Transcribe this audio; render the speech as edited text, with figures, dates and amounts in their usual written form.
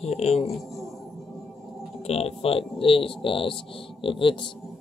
Can I fight these guys? If it's